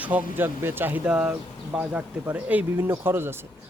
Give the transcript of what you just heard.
শখ জাগবে, চাহিদা বা জাগতে পারে, এই বিভিন্ন খরচ আছে।